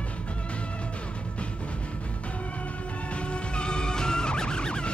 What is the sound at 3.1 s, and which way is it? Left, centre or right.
Music, left.